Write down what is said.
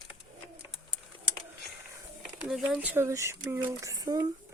Neden çalışmıyorsun?